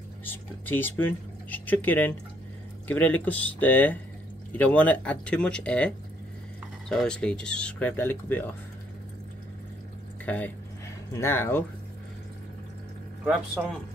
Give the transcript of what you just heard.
Teaspoon, just chuck it in, give it a little stir. You don't want to add too much air, so obviously just scrape that little bit off. Okay, now grab some.